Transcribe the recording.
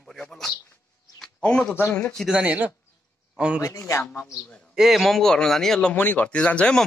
आउनु त जानु होइन, सिधै जाने होइन, आउनु ल। ए ममको घरमा जाने, ल म नि घरतिर जान्छु है मम।